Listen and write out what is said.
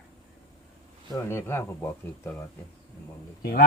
ก็เลขเล่าก็บอกถือตลอดเลยบอกเลข